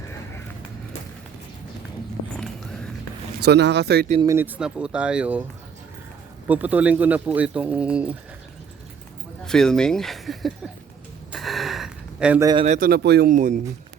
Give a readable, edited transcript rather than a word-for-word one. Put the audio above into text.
So nakaka 13 minutes na po tayo. Puputulin ko na po itong filming. And ayan, ito na po yung moon.